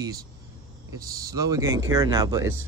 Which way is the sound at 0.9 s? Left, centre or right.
Centre.